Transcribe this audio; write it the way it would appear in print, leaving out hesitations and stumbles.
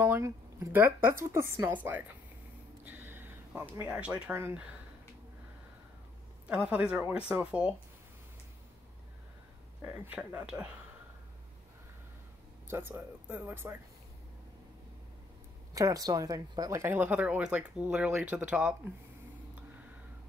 That's what this smells like. Well, let me actually turn. I love how these are always so full. I'm trying not to. So that's what it looks like. I'm trying not to spill anything, but like I love how they're always like literally to the top.